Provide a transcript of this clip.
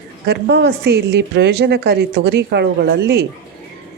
ಗರ್ಭಾವಸ್ಥೆಯಲ್ಲಿ ಪ್ರಯೋಜನಕಾರಿ ತೊಗರಿ ಕಾಳುಗಳಲ್ಲಿ.